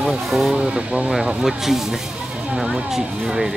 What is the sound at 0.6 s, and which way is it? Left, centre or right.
Speech, right.